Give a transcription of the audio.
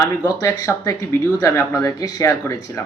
আমি গত এক সপ্তাহে একটি ভিডিওতে আমি আপনাদেরকে শেয়ার করেছিলাম।